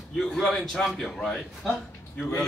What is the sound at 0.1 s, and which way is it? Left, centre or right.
A woman's voice, centre.